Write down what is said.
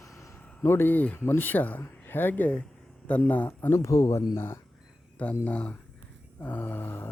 ನೋಡಿ, ಮನುಷ್ಯ ಹೇಗೆ ತನ್ನ ಅನುಭವವನ್ನು, ತನ್ನ.